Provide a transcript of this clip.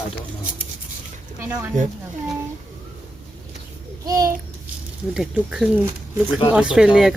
I don't know. I know, I know. ดูเด็กลูกครึ่งลูกครึ่งออสเตรเลีย。